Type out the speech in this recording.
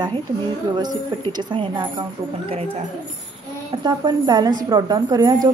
आहे. तुम्ही व्यवस्थित पट्टीच्या सहाय्याने अकाउंट ओपन करायचं आहे. आता आपण balance brought down करूया. जो.